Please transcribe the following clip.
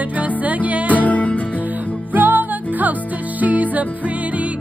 Dress again. Roller coaster, she's a pretty